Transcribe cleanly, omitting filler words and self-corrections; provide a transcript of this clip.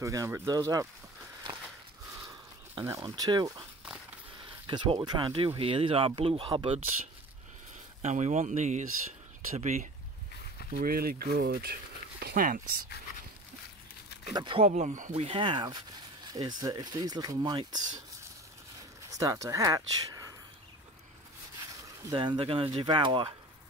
So we're going to rip those out, and that one too, because what we're trying to do here, these are our blue Hubbards, and we want these to be really good plants. The problem we have is that if these little mites start to hatch, then they're going to devour.